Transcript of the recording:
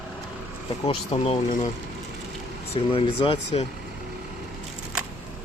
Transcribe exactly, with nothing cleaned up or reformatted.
Також встановлена сигналізація.